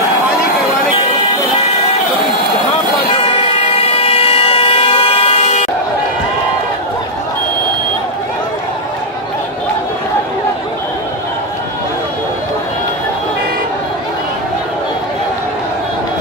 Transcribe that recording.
खाली करवाने के रुख में है, क्योंकि यहाँ पर जो है।